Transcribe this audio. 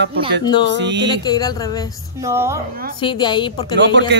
Porque sí. No, Tiene que ir al revés. No. Sí, de ahí, porque de ahí ya